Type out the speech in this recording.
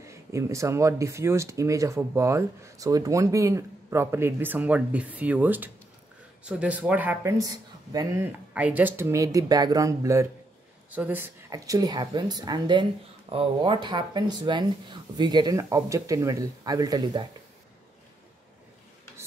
somewhat diffused image of a ball. So it won't be in properly, it'll be somewhat diffused. So this what happens when I just made the background blur. So this actually happens. And then what happens when we get an object in middle, I will tell you that.